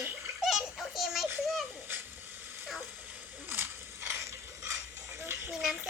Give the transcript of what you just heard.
เพื่อนโอเคไหมเพื่อน เอา มีน้ำ